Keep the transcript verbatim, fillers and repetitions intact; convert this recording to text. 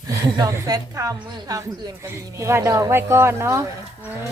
ดองแซดข้ามมื้อข้ามคืนก็มีแน่ ที่ว่าดองไว้ก่อนเนาะ โดย อ่า